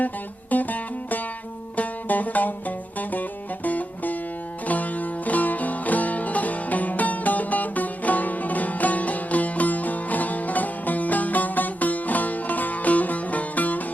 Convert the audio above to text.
(no speech)